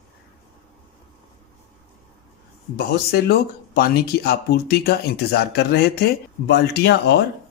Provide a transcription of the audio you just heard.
बहुत से लोग पानी की आपूर्ति का इंतजार कर रहे थे, बाल्टियां और